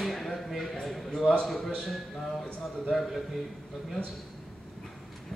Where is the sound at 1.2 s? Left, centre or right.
Centre.